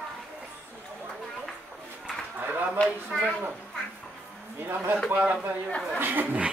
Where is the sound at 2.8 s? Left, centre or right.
Left.